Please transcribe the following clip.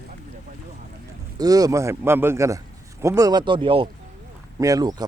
เออ มาให้ มาเบิ่งกันนะ ผมเบิ่งมาตัวเดียว แม่ลูกครับ